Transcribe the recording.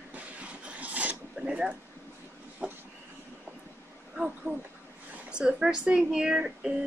Open it up. Oh, cool. So the first thing here is